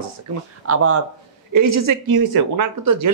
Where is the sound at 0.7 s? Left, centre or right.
Right.